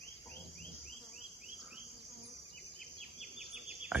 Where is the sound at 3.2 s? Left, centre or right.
Centre.